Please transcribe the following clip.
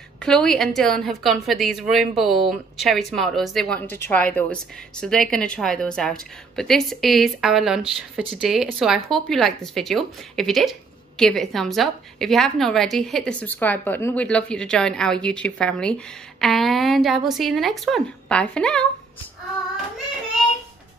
Chloe and Dylan have gone for these rainbow cherry tomatoes. They wanted to try those, so they're going to try those out. But this is our lunch for today. So I hope you liked this video. If you did, give it a thumbs up. If you haven't already, hit the subscribe button. We'd love you to join our YouTube family. And I will see you in the next one. Bye for now.